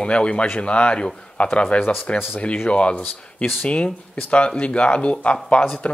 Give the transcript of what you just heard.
Né, o imaginário através das crenças religiosas, e sim está ligado à paz e